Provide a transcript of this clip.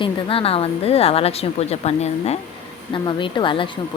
தான் நான் வந்து வரலட்சுமி பூஜை பண்ணியிருந்தேன். நம்ம வீட்டு வரலட்சுமி.